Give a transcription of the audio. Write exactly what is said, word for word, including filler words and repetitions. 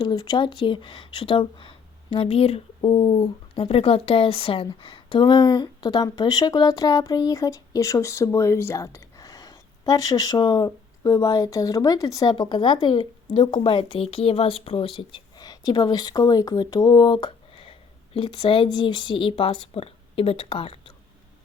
В чаті, що там набір у, наприклад, Т С Н, то, ми, то там пише, куди треба приїхати і що з собою взяти. Перше, що ви маєте зробити, це показати документи, які вас просять. Типа військовий квиток, ліцензії всі і паспорт, і медкарту.